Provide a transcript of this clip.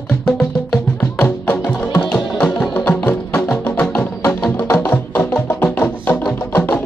(no speech)